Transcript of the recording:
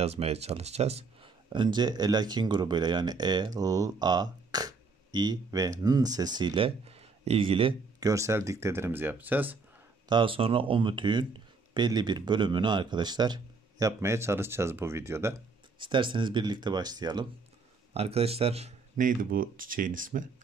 Yazmaya çalışacağız. Önce Elakin grubuyla yani E, L, A, K, I ve N sesiyle ilgili görsel diktelerimizi yapacağız. Daha sonra Omutü'nün belli bir bölümünü arkadaşlar yapmaya çalışacağız bu videoda. İsterseniz birlikte başlayalım. Arkadaşlar neydi bu çiçeğin ismi?